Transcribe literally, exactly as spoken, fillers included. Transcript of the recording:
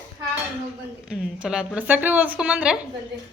ಹ್ಞೂ, ಚಲೋ ಆತ್ ಬಿಡು. ಸಕ್ರೆ ಓದಿಸ್ಕೊಂಬಂದ್ರೆ.